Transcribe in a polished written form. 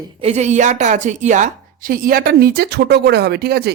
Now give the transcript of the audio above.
এই যে ইয়াটা আছে, ইয়া, সেই ইয়াটা নিচে ছোট করে হবে, ঠিক আছে?